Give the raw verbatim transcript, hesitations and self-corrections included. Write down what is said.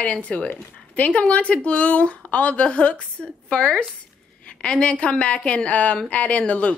Into it. I think I'm going to glue all of the hooks first and then come back and um, add in the loop.